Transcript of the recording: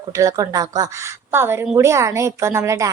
കുട്ടികളെ കൊണ്ടാക്കുക. അപ്പോൾ അവരും കൂടിയാണ് ഇപ്പോൾ നമ്മളെ.